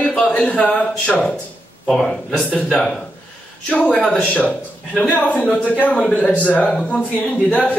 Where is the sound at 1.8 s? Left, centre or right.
Centre.